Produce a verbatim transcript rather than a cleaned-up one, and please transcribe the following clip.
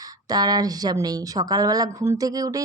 তার আর হিসাব নেই। সকালবেলা ঘুম থেকে উঠেই।